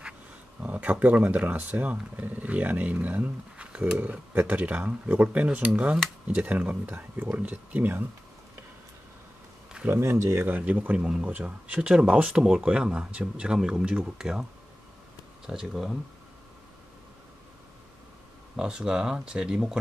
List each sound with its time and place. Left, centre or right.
0.6 s speech: right
9.8 s speech: right
10.6 s speech: right
15.4 s speech: centre
18.6 s speech: centre